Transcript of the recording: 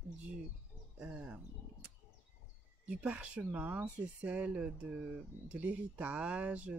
du parchemin, c'est celle de l'héritage,